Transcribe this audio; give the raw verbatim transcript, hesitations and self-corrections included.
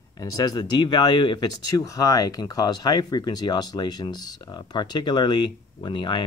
And it says the D value, if it's too high, can cause high frequency oscillations, uh, particularly when the I